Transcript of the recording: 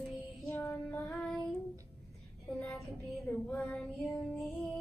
Read your mind, and I could be the one you need.